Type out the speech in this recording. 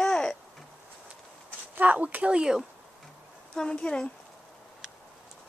That will kill you. I'm kidding.